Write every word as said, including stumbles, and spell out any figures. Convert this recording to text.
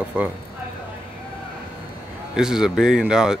Up. This is a billion dollar.